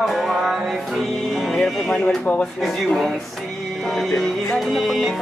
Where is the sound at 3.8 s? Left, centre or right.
Centre.